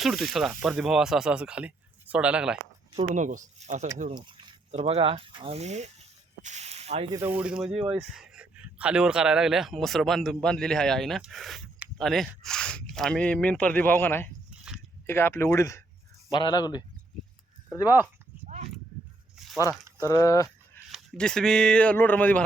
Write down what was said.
सोडतोय सगळा. परदी भाऊ असं असं असं खाली सोडायला लागलाय. सोडू नकोस, असं सोडू नको. तर बघा, आम्ही आई तिथं उडीत म्हणजे वाईस खालीवर करायला लागल्या. मसरं बांधलेली आहे आईनं आणि आम्ही मेन परदी भाऊ का नाही, हे काय आपले उडीद भरायला लागलोय. परदी भाऊ भरा. तर JCB लोडरमध्ये भरा.